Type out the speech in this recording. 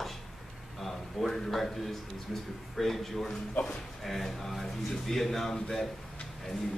Board of Directors is Mr. Fred Jordan, and he's a Vietnam vet, and he